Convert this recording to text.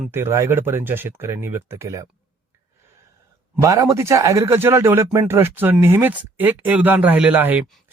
ते रायगडपर्यंतच्या शेतकऱ्यांनी व्यक्त केल्या. बारामतीच्या ॲग्रिकल्चरल डेव्हलपमेंट ट्रस्टचं नेहमीच एक योगदान राहिलेलं आहे.